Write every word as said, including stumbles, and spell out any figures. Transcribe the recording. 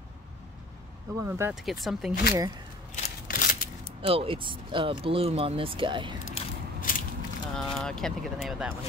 Oh, I'm about to get something here. Oh, it's a bloom on this guy. Uh, I can't think of the name of that one.